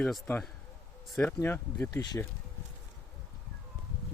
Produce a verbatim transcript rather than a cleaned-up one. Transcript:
Серпня дві тисячі.